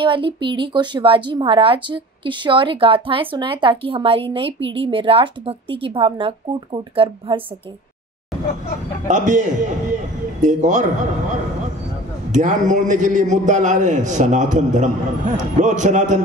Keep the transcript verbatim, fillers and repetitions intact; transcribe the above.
वाली पीढ़ी को शिवाजी महाराज की शौर्य गाथाएं सुनाएं ताकि हमारी नई पीढ़ी में राष्ट्रभक्ति की भावना कूट कूट कर भर सके। अब ये एक और ध्यान मोड़ने के लिए मुद्दा ला रहे हैं, सनातन धर्म। रोज सनातन।